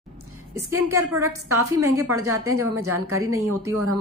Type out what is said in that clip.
Skin care products काफी महंगे पड़ जाते हैं जब हमें जानकारी नहीं होती और हम